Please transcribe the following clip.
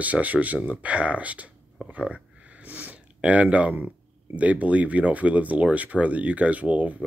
Predecessors in the past. Okay. And they believe, you know, if we live the Lord's Prayer, that you guys will